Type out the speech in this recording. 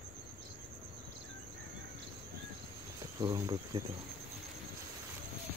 Ito po ang bibig nito.